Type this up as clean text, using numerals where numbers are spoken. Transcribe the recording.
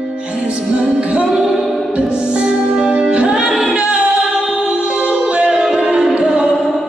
As my compass, I know where I go.